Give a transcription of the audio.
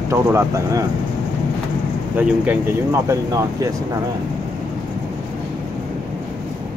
6 đô la tawm na. Yog yus nkees ces yus noj tej li no kiag xwb ntag na.